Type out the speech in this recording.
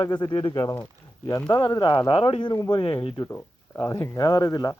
ഒക്കെ സെറ്റ് ചെയ്തിട്ട് കിടന്നു. എന്താണെന്ന് അറിയത്തില്ല, അലാറം അടിക്കുന്നതിന് മുമ്പ് ഞാൻ എണീറ്റു കേട്ടോ. അതെങ്ങനെയാണെന്ന് അറിയത്തില്ല.